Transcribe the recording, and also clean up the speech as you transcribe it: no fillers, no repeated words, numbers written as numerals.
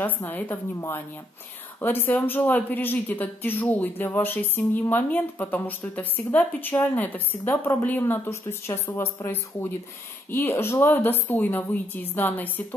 На это внимание. Лариса, я вам желаю пережить этот тяжелый для вашей семьи момент, потому что это всегда печально, это всегда проблемно, то, что сейчас у вас происходит. И желаю достойно выйти из данной ситуации.